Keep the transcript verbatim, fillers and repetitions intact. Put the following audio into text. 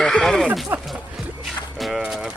Форвард. Е,